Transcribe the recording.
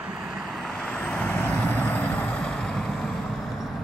(no speech)